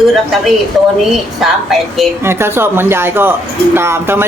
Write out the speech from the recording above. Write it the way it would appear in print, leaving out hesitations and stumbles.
ซื้อลอตเตอรี่ตัวนี้387 ถ้าชอบเหมือนยายก็ตามถ้าไม่